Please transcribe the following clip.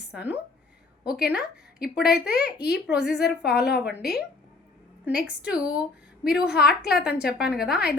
ఇస్తాను. ఓకేనా? ఇప్పుడైతే ఈ ప్రొసీజర్ ఫాలో అవ్వండి. నెక్స్ట్ మీరు హాట్ క్లాత్ అని చెప్పాను కదా,